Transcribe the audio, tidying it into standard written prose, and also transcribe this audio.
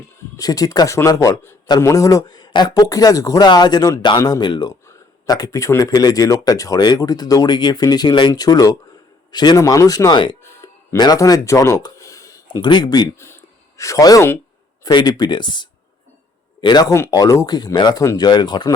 সে চিৎকার শোনার পর তার মনে হলো এক পক্ষীরাজ ঘোড়া যেন ডানা মেলল। তাকে পিছনে ফেলে যে লোকটা ঝড়ের গতিতে দৌড়ে গিয়ে ফিনিশিং লাইন ছুল, সে যেন মানুষ নয়, ম্যারাথনের জনক গ্রিক বীর স্বয়ং ফেইডিপিডেস। এরকম অলৌকিক ম্যারাথন জয়ের ঘটনা।